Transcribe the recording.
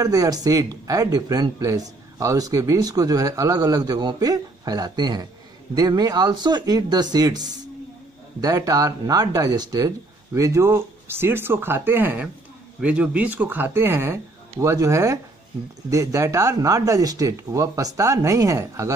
Their seed at different place, और उसके बीज को जो है अलग अलग जगहों पे फैलाते हैं। They may also eat the seeds that are not digested. वे जो सीड्स को खाते हैं, वे जो बीज को खाते हैं, वह जो है that are not digested, वह पचता नहीं है। अगर।